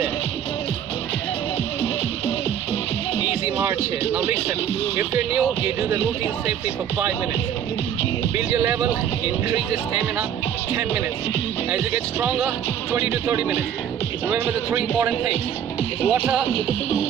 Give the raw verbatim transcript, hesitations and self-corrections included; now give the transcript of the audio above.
Easy marches. Now listen, if you're new, you do the routine safely for five minutes. Build your level, increase your stamina, ten minutes. As you get stronger, twenty to thirty minutes. Remember the three important things. Water,